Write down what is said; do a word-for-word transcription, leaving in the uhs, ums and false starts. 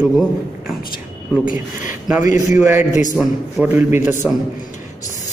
To go downstairs. Look here. Now if you add this one, what will be the sum?